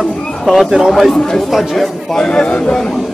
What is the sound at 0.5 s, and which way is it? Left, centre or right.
Speech, centre.